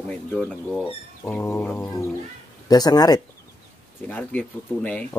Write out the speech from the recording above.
Mendo nengguk. Oh. Lembu. Desa ngarit. Sing ngarit nggih putune.